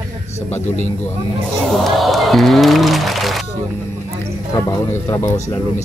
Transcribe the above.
Sabado Linggo ang school. Tapos yung trabaho, nagtatrabaho sila Lunes.